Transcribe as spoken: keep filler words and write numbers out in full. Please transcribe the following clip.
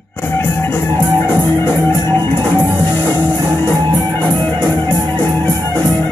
(no speech)